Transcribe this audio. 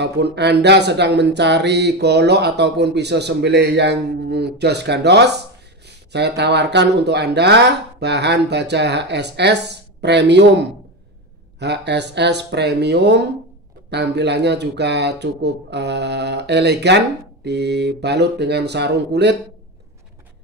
Ataupun Anda sedang mencari golok ataupun pisau sembelih yang jos gandos, saya tawarkan untuk Anda bahan baja HSS Premium. HSS Premium, tampilannya juga cukup elegan, dibalut dengan sarung kulit.